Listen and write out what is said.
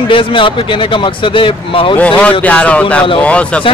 Days में आपके कहने का मकसद है माहौल बहुत प्यारा होता है, बहुत।